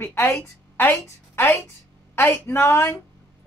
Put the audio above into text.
8, 8, 8, 8, 9.